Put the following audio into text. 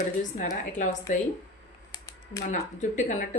ఇక్కడ చూసినారా, ఇట్లా వస్తాయి మన జుట్టుకి అన్నట్టు.